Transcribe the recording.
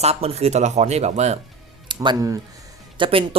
Sup มันคือตัวละครที่แบบว่า มัน จะเป็น